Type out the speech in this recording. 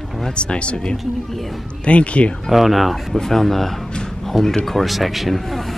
Well, that's nice of you. Thinking of you. Thank you. Oh no, we found the home decor section.